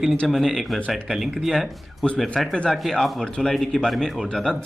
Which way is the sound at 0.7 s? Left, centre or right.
Centre.